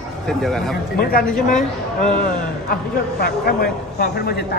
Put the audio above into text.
เช่นเดียวกันครับ เหมือนกันใช่ไหมเอออ่ะพี่ช่วยฝากค่ายมวยฝากแฟนมวยติดตาม